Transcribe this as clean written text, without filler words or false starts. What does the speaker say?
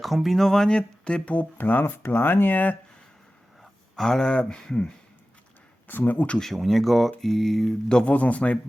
Kombinowanie typu plan w planie, ale w sumie uczył się u niego i dowodząc